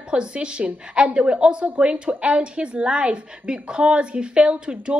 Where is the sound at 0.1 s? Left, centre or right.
Right.